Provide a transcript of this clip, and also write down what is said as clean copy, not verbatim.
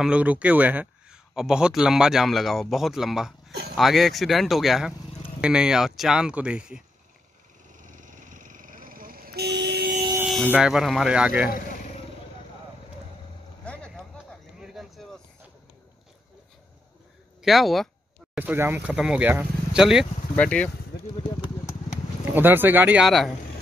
हम लोग रुके हुए हैं और बहुत लंबा जाम लगा हुआ, बहुत लंबा। आगे एक्सीडेंट हो गया है। नहीं, और चांद को देखिए, ड्राइवर हमारे आगे हैं। क्या हुआ? तो जाम खत्म हो गया है, चलिए बैठिए। उधर से गाड़ी आ रहा है।